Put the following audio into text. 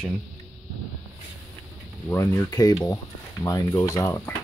Run your cable. Mine goes out.